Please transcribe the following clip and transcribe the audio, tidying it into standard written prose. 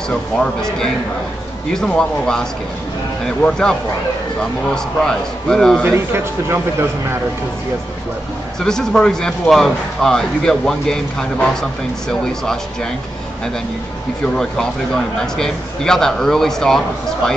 So far of this game, though. He used them a lot more last game, and it worked out for him, so I'm a little surprised. But, Ooh, did he catch the jump? It doesn't matter because he has the flip. So this is a perfect example of you get one game kind of off something silly slash jank, and then you feel really confident going to the next game. You got that early stock with the spike.